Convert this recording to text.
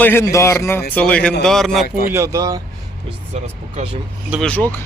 Легендарна, це легендарна пуля, да. Ось зараз покажемо движок.